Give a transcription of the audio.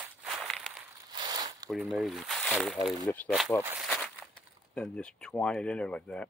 Pretty amazing how they lift stuff up and just twine it in there like that.